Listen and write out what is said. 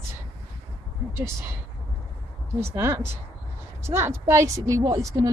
It just does that. So that's basically what it's going to